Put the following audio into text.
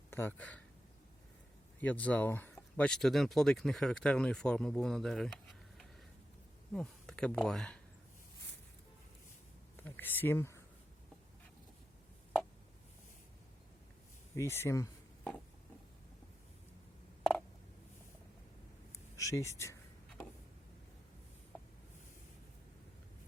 Так. Ядзао. Бачите, один плодик нехарактерної форми був на дереві. Ну, таке буває. Так, 7. 8. 6.